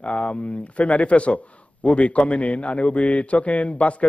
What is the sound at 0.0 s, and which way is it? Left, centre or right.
Speech, left.